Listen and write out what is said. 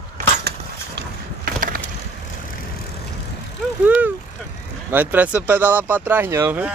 Mas não precisa pedalar pra trás não, viu?